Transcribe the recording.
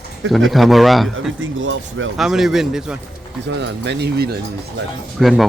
ตัวนี้คาเมรา Everything go out well. How many win this one? This one many win in his life. เพื่อนบอก